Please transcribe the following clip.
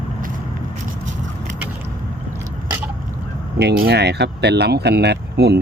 ง่ายๆ ครับ แต่ลำขนาด งุ่น